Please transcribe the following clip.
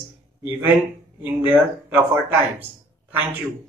even in their tougher times. Thank you.